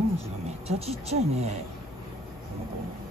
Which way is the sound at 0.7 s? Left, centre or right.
Centre.